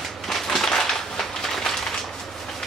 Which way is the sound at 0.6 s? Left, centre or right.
Centre.